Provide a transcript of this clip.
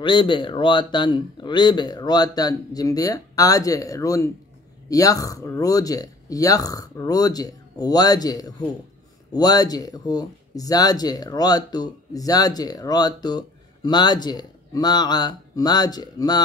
ইবে রতান ইবে রতান, gym দিয়ে আজে রুন, ইয়াখ রোজে ইয়াখ রোজে, ওয়াজে হু ওয়াজে হু, জাজে রতু জাজে রতু, মাজে মা মাজে মা।